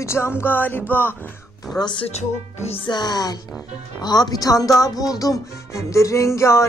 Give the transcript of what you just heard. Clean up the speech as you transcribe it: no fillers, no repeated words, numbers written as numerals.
Cam galiba. Burası çok güzel. Aha, bir tane daha buldum. Hem de rengarenk.